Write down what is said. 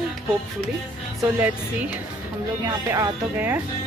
Hopefully. So let's see, हम लोग यहाँ पे आ तो गए हैं।